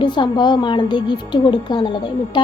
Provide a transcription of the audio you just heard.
ഒരു സംഭവമാണത് ഗിഫ്റ്റ് കൊടുക്കുക എന്നുള്ളത്.